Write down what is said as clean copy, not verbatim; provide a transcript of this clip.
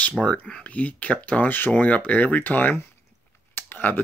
Smart. He kept on showing up every time. The